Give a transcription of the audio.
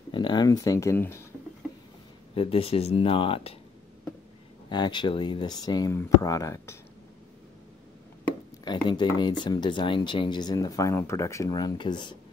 And I'm thinking that this is not actually the same product. I think they made some design changes in the final production run because